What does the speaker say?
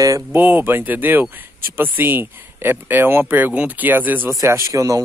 boba, entendeu? Tipo assim, é uma pergunta que às vezes você acha que eu não